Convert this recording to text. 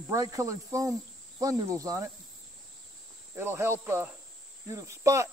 Bright colored foam Funnoodles on it. It'll help you to spot